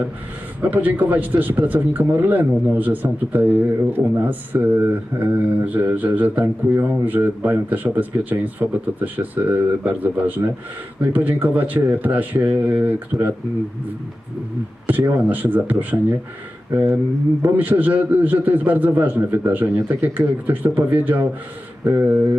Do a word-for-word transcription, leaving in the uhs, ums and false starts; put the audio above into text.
No podziękować też pracownikom Orlenu, no, że są tutaj u nas, e, e, że, że, że tankują, że dbają też o bezpieczeństwo, bo to też jest e, bardzo ważne. No i podziękować e, prasie, e, która mm, przyjęła nasze zaproszenie, em, bo myślę, że, że to jest bardzo ważne wydarzenie. Tak jak e, ktoś to powiedział, e,